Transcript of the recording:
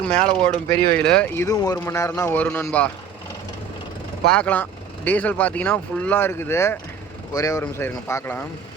மேலே ஓடும் பெரிய வயல். இதுவும் 1 மணி நேரம் தான் வரும் நண்பா. பார்க்கலாம். டீசல் பார்த்தீங்கன்னா ஃபுல்லாக இருக்குது. ஒரே ஒரு நிமிஷம் இருங்க, பார்க்கலாம்.